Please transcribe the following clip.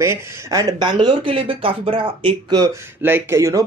में। एंड बैंगलोर के लिए भी काफी बड़ा एक like you know.